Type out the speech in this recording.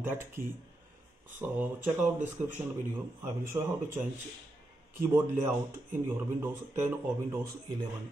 That key. So check out description video. I will show you how to change keyboard layout in your Windows 10 or Windows 11.